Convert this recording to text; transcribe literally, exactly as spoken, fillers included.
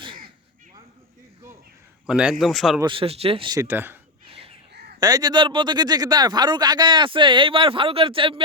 মানে একদম সর্বশেষ যে সেটা। এই যে দৌড় প্রতিযোগিতায় ফারুক আগায় আছে, এইবার ফারুকের চ্যাম্পিয়ন।